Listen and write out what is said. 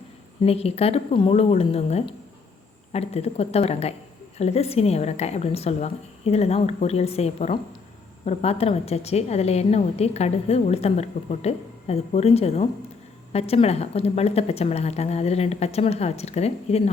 இன்றைக்கி கருப்பு முழு உளுந்துங்க. அடுத்தது கொத்தவரங்காய் அல்லது சீனி அவரைக்காய் அப்படின்னு சொல்லுவாங்க. இதில் தான் ஒரு பொரியல் செய்ய போகிறோம். ஒரு பாத்திரம் வச்சாச்சு. அதில் எண்ணெய் ஊற்றி கடுகு, உளுத்தம்பருப்பு போட்டு அது பொரிஞ்சதும் பச்சை மிளகாய், கொஞ்சம் பழுத்த பச்சை மிளகாய் தாங்க. அதில் 2 பச்சை மிளகாய் வச்சுருக்கிறேன். இது.